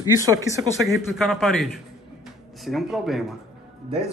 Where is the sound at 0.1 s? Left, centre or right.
Centre.